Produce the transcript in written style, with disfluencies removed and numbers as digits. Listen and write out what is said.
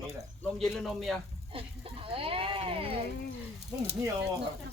นมเย็นหรือนมเมีย เอ้ย นุ่มเหี่ยว